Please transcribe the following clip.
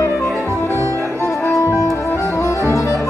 (no speech)